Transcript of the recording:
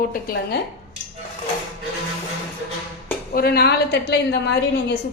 போட்டுக்கலாங்க. ஒரு 4 தட்டில் இந்த மாதிரி நீங்கள்.